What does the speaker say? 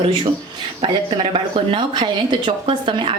કરું છું. પાલક તમારા બાળકો ન ખાય ને તો ચોક્કસ તમે આ